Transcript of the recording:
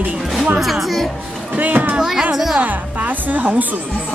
哇，我想吃。对呀，还有那个拔丝红薯。